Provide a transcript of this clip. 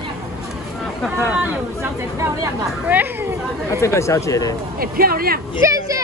哎呦，小姐漂亮啊！啊，这个小姐呢？哎，漂亮。谢谢。